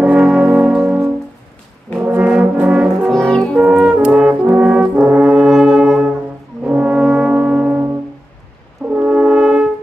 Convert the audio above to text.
(no speech)